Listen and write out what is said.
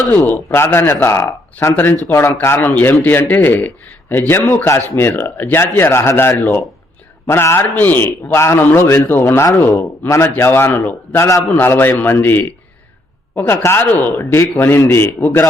రోజు ప్రాధాన్యత సంతరించుకోవడం కారణం ఏమిటి అంటే, జమ్మూ కాశ్మీర్ జాతీయ రహదారిలో మన ఆర్మీ వాహనంలో వెళ్తూ ఉన్నారు మన జవానులు. దాదాపు 40 మంది. ఒక కారు ఢీ కొనింది. ఉగ్ర.